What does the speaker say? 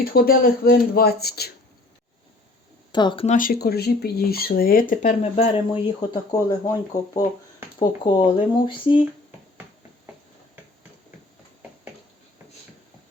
Підходили хвилин 20. Так, наші коржі підійшли. Тепер ми беремо їх отако легонько поколимо всі.